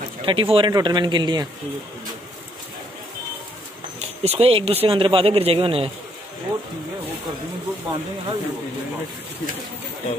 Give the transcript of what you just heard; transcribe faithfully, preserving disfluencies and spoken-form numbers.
Thirty four है total, मैंने गिन लिया। इसको एक दूसरे के अंदर पा दो, गिर जाएगी उन्हें। वो ठीक है, वो कर देंगे, उनको बांध देंगे ना।